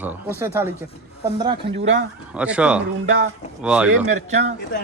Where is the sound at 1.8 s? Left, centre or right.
Right.